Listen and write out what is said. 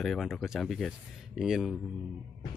Wanrogo Jambi guys. Ingin.